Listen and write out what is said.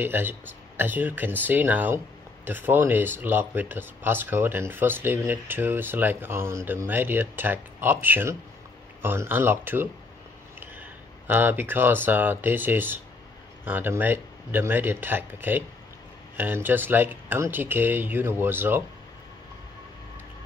As you can see now, the phone is locked with the passcode, and firstly we need to select on the MediaTek option on unlock 2, because this is the MediaTek, okay, and just like MTK Universal.